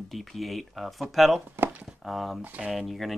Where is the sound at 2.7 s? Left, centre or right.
Centre.